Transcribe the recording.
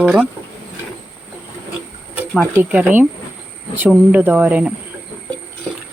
ചോറും മത്തിക്കറിയും ചുണ്ടുതോരനും.